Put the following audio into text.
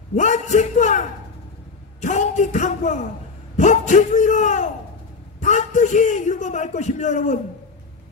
원칙과 정직함과 법치주의로 반드시 이루고 말 것입니다, 여러분.